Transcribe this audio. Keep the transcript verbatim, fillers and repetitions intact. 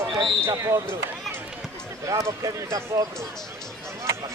Kevin za powrót. Brawo, Kevin, za powrót.